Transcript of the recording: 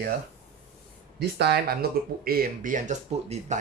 Here. This time I'm not going to put A and B, I just put the